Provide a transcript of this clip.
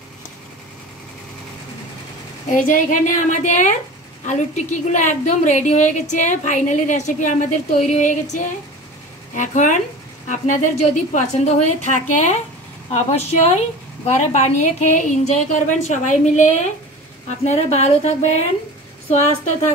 এই যে এখানে আমাদের আলুর টিক্কিগুলো একদম রেডি হয়ে গেছে, ফাইনালি রেসিপি আমাদের তৈরি হয়ে গেছে। এখন আপনাদের যদি পছন্দ হয়ে থাকে অবশ্যই ঘরে বানিয়ে খেয়ে এনজয় করবেন সবাই মিলে। আপনারা ভালো থাকবেন, সুস্থ থাকবেন।